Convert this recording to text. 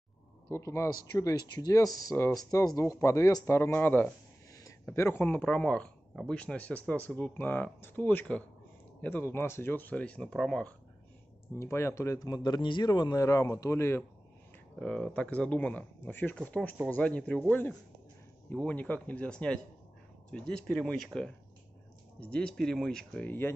Тут у нас чудо из чудес, стелс двухподвес торнадо. Во-первых, он на промах. Обычно все стелсы идут на втулочках. Этот у нас идет, смотрите, на промах. Непонятно, то ли это модернизированная рама, то ли так и задумано. Но фишка в том, что задний треугольник, его никак нельзя снять. То есть здесь перемычка, здесь перемычка. И я